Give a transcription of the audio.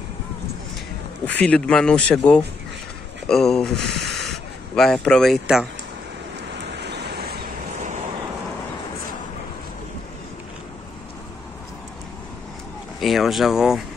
O filho do Manu chegou. Vai aproveitar. E eu já vou.